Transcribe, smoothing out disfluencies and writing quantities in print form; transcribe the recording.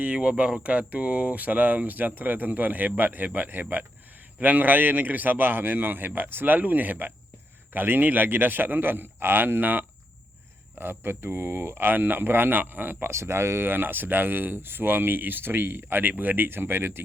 Wabarakatuh. Salam sejahtera tuan-tuan. Hebat, hebat, hebat. Pilihan Raya Negeri Sabah memang hebat. Selalunya hebat. Kali ini lagi dahsyat tuan-tuan. Anak apa tu, anak beranak, ha, pak saudara, anak saudara, suami isteri, adik-beradik sampai ada.